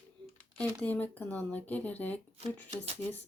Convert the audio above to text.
Evde Yemek kanalına gelerek ücretsiz